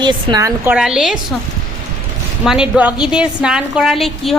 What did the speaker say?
স্নান করালে, মানে ডগিদের স্নান করালে কি।